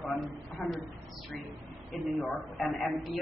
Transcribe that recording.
On 100th Street in New York, and